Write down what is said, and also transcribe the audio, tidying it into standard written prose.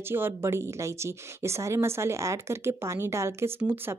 और बड़ी इलायची। ये सारे मसाले ऐड करके पानी डाल के स्मूथ सा।